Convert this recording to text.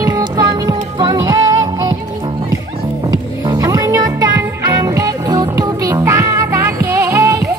Move for me, move for me, hey, hey. And when you're done, I'm get you to be that again.